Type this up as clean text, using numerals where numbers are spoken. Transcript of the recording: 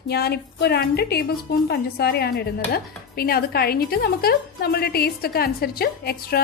ഞാനിപ്പോൾ 2 table spoon പഞ്ചസാരയാണ് ഇടുന്നത്. പിന്നെ അത് കഴിഞ്ഞിട്ട് നമുക്ക് നമ്മളുടെ ടേസ്റ്റൊക്കെ അനുസരിച്ച് എക്സ്ട്രാ.